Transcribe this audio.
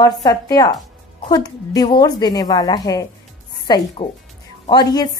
और सत्या खुद डिवोर्स देने वाला है सई को। और ये